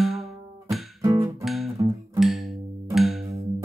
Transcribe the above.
(no speech)